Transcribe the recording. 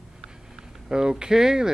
Okay,